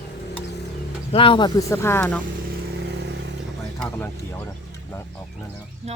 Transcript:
ลาวผัดพฤษภาเนาะ ต่อไปข้าวกำลังเขียวนะกำลังออกนั่นแล้ว